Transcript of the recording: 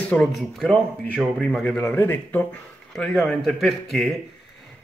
Questo è lo zucchero, vi dicevo prima che ve l'avrei detto, praticamente perché.